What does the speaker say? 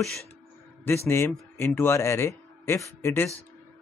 Push this name into our array. If it is